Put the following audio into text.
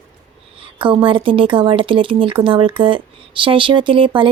കൗമാരത്തിന്റെ കവാടത്തിലെത്തി നിൽക്കുന്ന അവൾക്ക് ശൈശവത്തിലെ പല